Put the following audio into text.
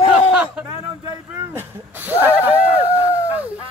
Man on debut.